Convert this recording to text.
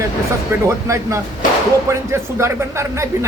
Suspend होत नाहीत ना, तोपर्यंत ते सुधार बनणार नाही बिना.